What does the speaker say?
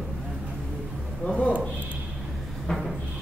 মামু।